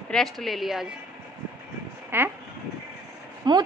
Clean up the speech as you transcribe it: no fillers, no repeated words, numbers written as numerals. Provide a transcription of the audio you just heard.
Rest ले लिया आज। हैं? मुंह।